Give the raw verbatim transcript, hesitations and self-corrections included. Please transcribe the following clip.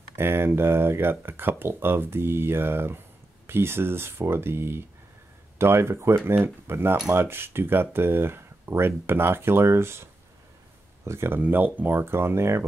And I uh, got a couple of the uh, pieces for the dive equipment, but not much. Do got the red binoculars. It's got a melt mark on there.